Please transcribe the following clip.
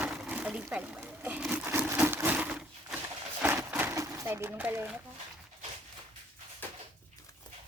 เอาดินใส่ลงไปเลย ใส่ดินลงไปเลยนะคะ